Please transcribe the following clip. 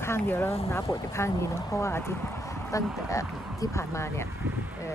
ข้างเดียวแล้วน้าปวดอยู่ข้างนี้เนาะเพราะว่าอาทิตย์ตั้งแต่ที่ผ่านมาเนี่ย